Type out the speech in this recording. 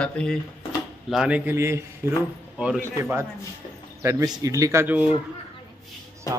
जाते हैं लाने के लिए हीरो, और उसके बाद that means idli का जो।